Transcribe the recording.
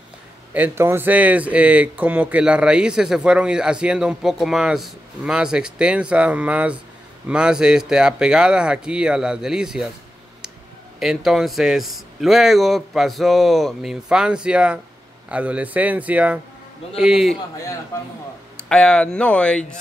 Entonces, como que las raíces se fueron haciendo un poco más extensas, más apegadas aquí a Las Delicias. Entonces, luego pasó mi infancia, adolescencia. ¿Dónde y más? ¿Allá en Las Palmas? No,